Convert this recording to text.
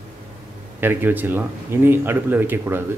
இறக்கி வச்சிடலாம். இனி அடுப்பில் வைக்கக்கூடாது.